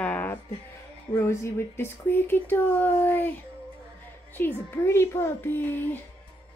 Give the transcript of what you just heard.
Rosie with the squeaky toy. She's a pretty puppy.